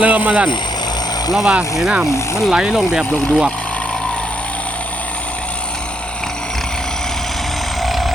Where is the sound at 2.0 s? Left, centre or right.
Left.